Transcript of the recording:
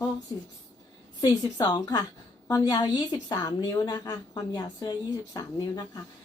โพก42 ค่ะ ความยาว 23 นิ้วนะคะ ความยาวเสื้อ 23 นิ้วนะคะ